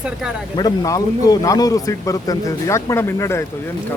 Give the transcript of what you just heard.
ಸರ್ಕಾರ ಆಗುತ್ತೆ. Madam, 400 seat ಬರುತ್ತೆ ಅಂತ ಹೇಳಿದ್ರಿ. ಯಾಕೆ ಮೇಡಮ್ ಹಿನ್ನಡೆ ಆಯಿತು? ಏನು ಕಾರಣ?